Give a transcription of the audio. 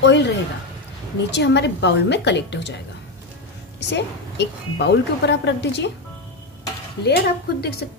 Oil रहेगा नीचे हमारे बाउल में कलेक्ट हो जाएगा। इसे एक बाउल के ऊपर आप रख दीजिए। लेयर आप खुद देख सकते।